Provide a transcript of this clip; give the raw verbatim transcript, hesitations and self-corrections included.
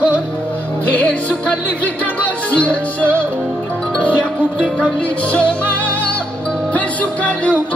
Yesu kalivika ngozi Yesu ya kupika lichoma Yesu kali.